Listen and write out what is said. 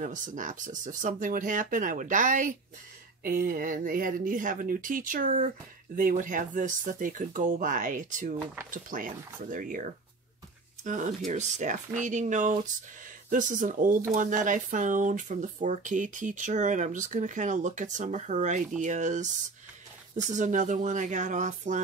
Of a synopsis. If something would happen, I would die, and they had to have a new teacher, they would have this that they could go by to plan for their year. Here's staff meeting notes. This is an old one that I found from the 4K teacher, and I'm just going to kind of look at some of her ideas. This is another one I got offline.